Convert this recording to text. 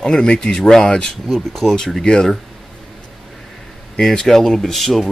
I'm going to make these rods a little bit closer together, and it's got a little bit of silver.